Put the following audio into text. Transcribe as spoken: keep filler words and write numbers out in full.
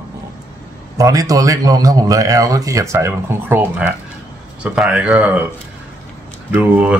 ตอนนี้ตัวเล็กลงครับผมเลย L ก็ขี้เกียจใส่มันโคร่งๆฮะ สไตล์ก็ ดู